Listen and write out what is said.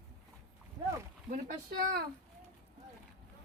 Hello. Bonifacio!